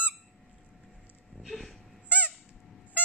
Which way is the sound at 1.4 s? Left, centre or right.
Centre.